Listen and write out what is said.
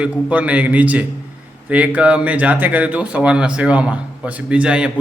એક ઉપર ને એક નીચે. તો એક મેં જાતે કર્યું હતું સવારના સેવામાં, પછી બીજા અહીંયા.